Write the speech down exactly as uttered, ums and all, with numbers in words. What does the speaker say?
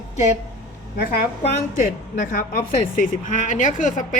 เจ็ด นะครับ กว้าง เจ็ด นะครับ offset สี่สิบห้า อันนี้คือสเป